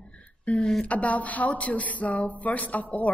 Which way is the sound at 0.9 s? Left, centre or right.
Left.